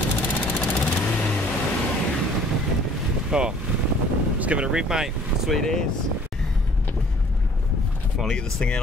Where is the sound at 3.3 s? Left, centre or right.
Centre.